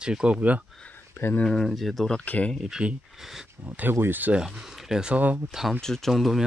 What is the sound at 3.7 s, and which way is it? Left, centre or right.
Speech, right.